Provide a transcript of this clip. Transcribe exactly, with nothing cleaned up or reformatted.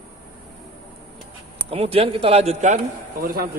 Kemudian kita lanjutkan pemeriksaan.